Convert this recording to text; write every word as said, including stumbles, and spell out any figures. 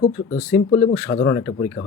খুব সিম্পল এবং সাধারণ একটা পরীক্ষা।